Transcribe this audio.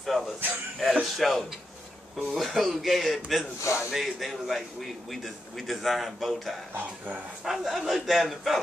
Fellas at a show who gave a business card. They was like, we designed bow ties. Oh God! I looked at the fella.